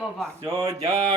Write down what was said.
Все, дякую.